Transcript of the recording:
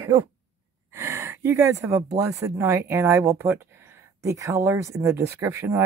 You guys have a blessed night, and I will put the colors in the description that